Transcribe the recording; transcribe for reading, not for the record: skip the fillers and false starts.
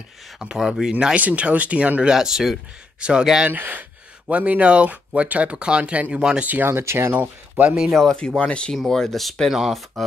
I'm probably nice and toasty under that suit. So again, let me know what type of content you want to see on the channel. Let me know if you want to see more of the spin-off.